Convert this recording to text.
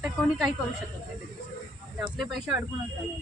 ते कोणी काही करू शकत नाही त्याच्यासाठी. म्हणजे आपले पैसे अडकूनच जाणार.